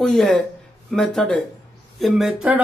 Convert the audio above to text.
कोई है मेथड है, ये मेथड।